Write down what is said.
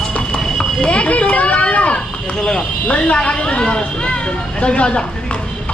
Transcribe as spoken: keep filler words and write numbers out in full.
कैसा लगा? नहीं लगा, आगे नहीं। चल जा जा।